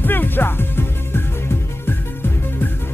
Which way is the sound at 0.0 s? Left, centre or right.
Left.